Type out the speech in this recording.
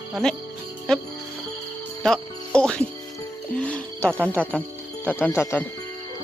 ตอนนี้ ฮึบ โดดโอ้ย จอดจันจอดจันจอดจันจอดจัน